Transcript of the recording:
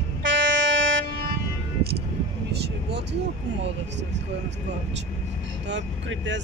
Ми ще е готино, ако мога да се разходим с корабче. Той е покрай тези.